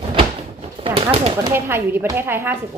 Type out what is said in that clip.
อย่างถ้าสมมติประเทศไทยอยู่ดีประเทศไทย 50